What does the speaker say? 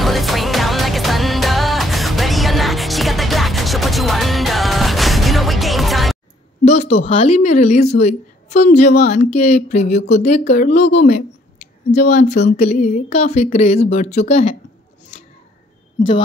Bullets rain down like it's thunder. Ready or not, she got the Glock, she'll put you under. You know it game time. दोस्तों, हाल ही में release हुई film जवान के preview को देखकर लोगों में जवान फिल्म के लिए काफ़ी क्रेज़ बढ़ चुका है। जवान।